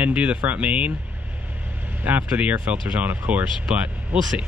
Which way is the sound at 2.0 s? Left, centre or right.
Right.